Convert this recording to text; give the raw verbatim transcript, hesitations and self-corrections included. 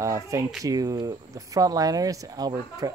Uh, thank you, the frontliners, Albert Pre-